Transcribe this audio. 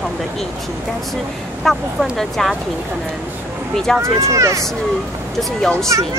同的议题，但是大部分的家庭可能比较接触的是就是游行。